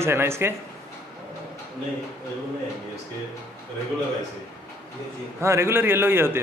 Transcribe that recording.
है ना इसके? नहीं, येलो नहीं आएंगे इसके, रेगुलर ऐसे। हाँ, रेगुलर येलो ही होते हैं।